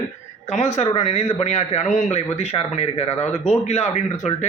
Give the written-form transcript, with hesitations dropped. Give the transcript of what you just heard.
கமல் சாருடன் இணைந்து பணியாற்றிய அனுபவங்களை பற்றி ஷேர் பண்ணியிருக்காரு. அதாவது கோகிலா அப்படின்ற சொல்லிட்டு.